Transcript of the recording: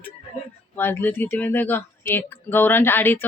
वाजलेत किती माहिती आहे का? 1. गौरांच्या 2:30.